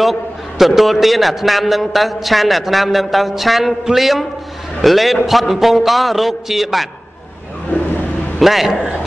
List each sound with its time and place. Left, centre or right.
0.0 s a man's voice: centre
8.4 s a man's voice: centre